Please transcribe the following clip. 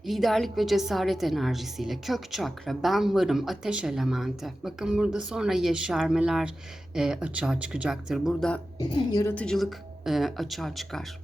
Liderlik ve cesaret enerjisiyle kök çakra, ben varım, ateş elementi. Bakın burada sonra yeşermeler açığa çıkacaktır. Burada yaratıcılık açığa çıkar.